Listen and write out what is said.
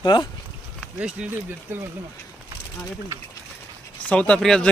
हा? South Africa.